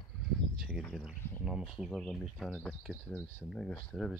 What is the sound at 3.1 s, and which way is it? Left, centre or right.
Speech, left.